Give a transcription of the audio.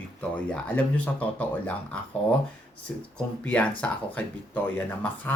Victoria. Alam niyo, sa totoo lang ako, kumpiyansa ako kay Victoria na.